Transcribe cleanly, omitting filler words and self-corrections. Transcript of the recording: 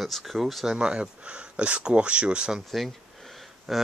That's cool. So they might have a squash or something.